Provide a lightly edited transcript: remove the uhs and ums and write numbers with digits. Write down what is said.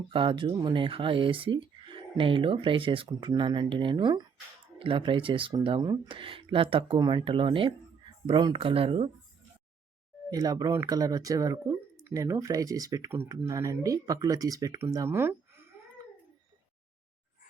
కాజు, మునేహా వేసి నెయ్యిలో ఫ్రై చేసుకుంటున్నానండి నేను. ఇలా ఫ్రై చేసుకుందాము. ఇలా తక్కువ మంటలోనే బ్రౌన్ కలరు, ఇలా బ్రౌన్ కలర్ వచ్చే వరకు నేను ఫ్రై చేసి పెట్టుకుంటున్నానండి. పక్కలో తీసి పెట్టుకుందాము.